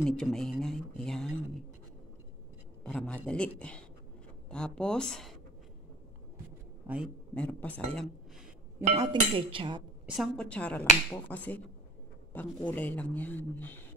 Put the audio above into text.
Medyo maingay. Ayan. Para madali. Tapos, ay, meron pa, sayang. Yung ating ketchup, isang kutsara lang po kasi pangkulay lang yan.